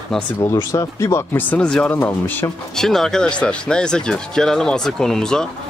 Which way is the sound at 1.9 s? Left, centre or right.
Left.